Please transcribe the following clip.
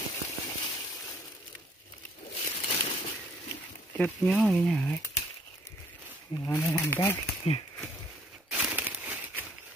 Chết nhó cả nhà ơi. Nó thành cái nha.